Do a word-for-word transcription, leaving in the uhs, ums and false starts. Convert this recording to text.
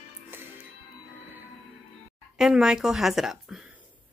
And Michael has it up.